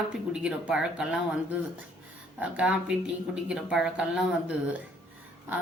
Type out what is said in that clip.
Copy குடிக்கிற பழக்கம்லாம் வந்தது. காப்பி டீ குடிக்கிற பழக்கம்லாம் வந்தது.